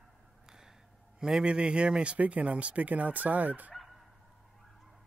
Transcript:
Maybe they hear me speaking. I'm speaking outside.